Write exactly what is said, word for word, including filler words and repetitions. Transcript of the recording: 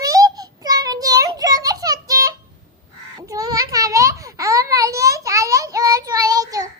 তোমা খাবে আমার বাড়ি চলে চলে।